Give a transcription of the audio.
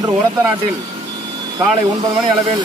இன்று ஒரத்தநாட்டில் காலை 9 மணி அளவில்.